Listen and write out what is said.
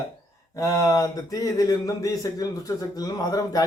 அந்த தீயதிலிருந்தும் தீய சக்தியிலும் துஷ்ட சக்தியிலும் அதர்மத்தை.